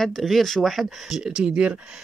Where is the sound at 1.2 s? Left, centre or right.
Right.